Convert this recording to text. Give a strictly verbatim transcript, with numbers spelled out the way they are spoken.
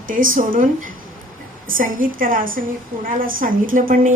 ते सोडून संगीत करा असं मी कुणाला सांगितलं पण नाही.